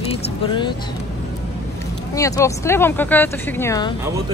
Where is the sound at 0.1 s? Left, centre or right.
Centre.